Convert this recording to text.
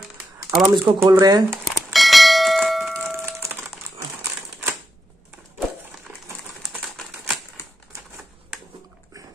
अब हम इसको खोल रहे हैं।